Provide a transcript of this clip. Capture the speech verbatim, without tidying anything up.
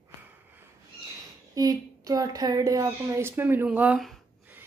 ईद का third day आपको मैं इसमें मिलूँगा।